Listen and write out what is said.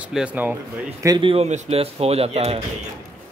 Misplace ना हो, फिर भी वो मिसप्लेस हो जाता है।